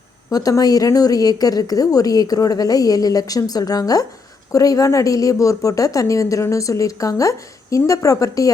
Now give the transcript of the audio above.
மொத்தமாக 200 ஏக்கர் இருக்குது. ஒரு ஏக்கரோட விலை 7 லட்சம் சொல்கிறாங்க. குறைவான அடியிலேயே போர் போட்டால் தண்ணி வந்துடும்னு சொல்லியிருக்காங்க. இந்த ப்ராப்பர்ட்டி.